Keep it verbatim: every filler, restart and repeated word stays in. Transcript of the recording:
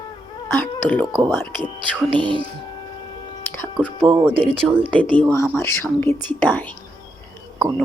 আর তো লোকোবার কিচ্ছু নেই। ঠাকুরপো, ওদের জ্বলতে দিও আমার সঙ্গে চিতায়। কোনো।